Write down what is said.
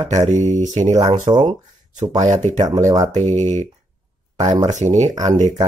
Dari sini langsung supaya tidak melewati timer sini. Andaikan